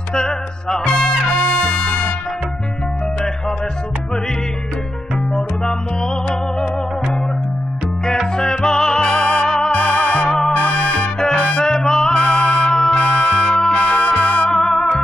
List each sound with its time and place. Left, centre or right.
0.1 s music: centre
6.2 s music: left
8.4 s music: centre